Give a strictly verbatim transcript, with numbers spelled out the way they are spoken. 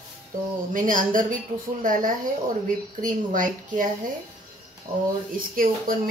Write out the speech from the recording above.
तो मैंने अंदर भी ट्रूफुल डाला है और whip cream white किया है और इसके ऊपर।